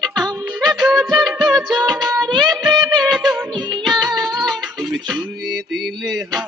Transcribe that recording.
আমরা দুজন দুজনারে প্রেমের দুনিয়ায়। তুমি ছুঁয়ে দিলে।